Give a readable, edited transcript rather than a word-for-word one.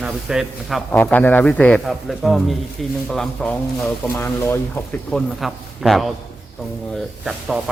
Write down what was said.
นาพิเศษนะครับ ออกกาญจนาพิเศษ ครับ แล้วก็มีอีกที่หนึ่งพระราม2ประมาณ160คนนะครับที่ ครับ เราต้องจัดต่อไป